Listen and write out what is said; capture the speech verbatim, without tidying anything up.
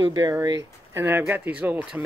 Blueberry, and then I've got these little tomatoes.